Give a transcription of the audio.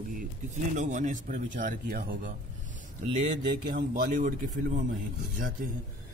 कितने लोगों ने इस पर विचार किया होगा? ले दे के हम बॉलीवुड की फिल्मों में ही घुस जाते हैं।